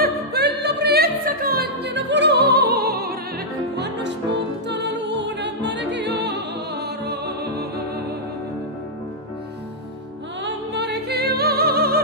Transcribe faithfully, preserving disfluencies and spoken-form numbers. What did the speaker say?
Quella brezza cagnano colore quando spunta la luna a mare chiaro. A mare chiaro.